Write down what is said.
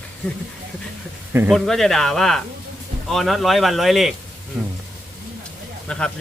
คนก็จะด่าว่า ออน็อต100 วัน100เลข นะครับ